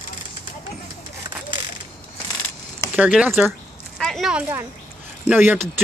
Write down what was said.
Kara, get out there. No, I'm done. No, you have to.